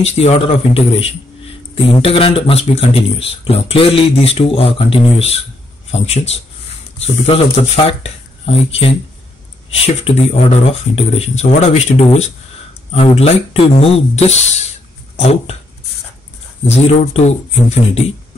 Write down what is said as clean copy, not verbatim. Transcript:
The order of integration, the integrand must be continuous. Now clearly these two are continuous functions. So because of that fact, I can shift the order of integration. So what I wish to do is, I would like to move this out 0 to infinity.